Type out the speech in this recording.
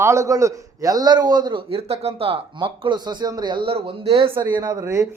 ಆಳುಗಳು ಎಲ್ಲರೂ ಹೋದರು. ಇರ್ತಕ್ಕಂಥ ಮಕ್ಕಳು, ಸೊಸೆ ಅಂದ್ರೆ ಎಲ್ಲರೂ ಒಂದೇ ಸರಿ ಏನಾದ್ರಿ.